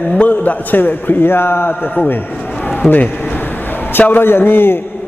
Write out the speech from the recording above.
meuˆ daꞈ chehˇ ve Hkriꞈ yaˇ tehꞈ k'oˆ ve le. Chi pa taw yaꞈ nyi.